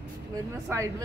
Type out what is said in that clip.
When my side.